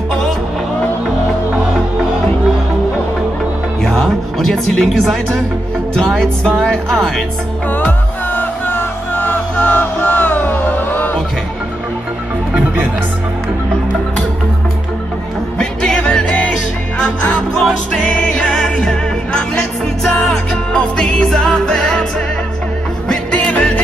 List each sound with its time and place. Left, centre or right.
3.8 s speech: centre
6.4 s speech: centre
7.7 s music: left
15.6 s music: centre
17.6 s music: centre
23.0 s music: centre